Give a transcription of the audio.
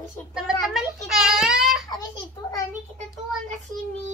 Teman-teman, habis itu nanti kita tuang ke sini.